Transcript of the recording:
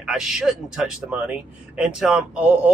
I shouldn't touch the money until I'm